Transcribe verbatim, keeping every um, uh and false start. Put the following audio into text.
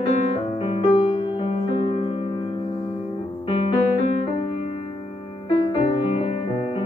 (no speech)